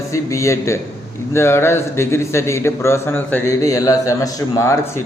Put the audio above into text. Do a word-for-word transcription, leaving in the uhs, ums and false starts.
BEd, இதோட degree certificate, professional certificate, எல்லா semester mark sheet.